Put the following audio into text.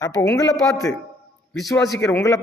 அப்போ உங்களை பார்த்து, விசுவாசிக்கிற உங்களை.